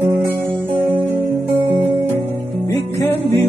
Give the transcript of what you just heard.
It can be.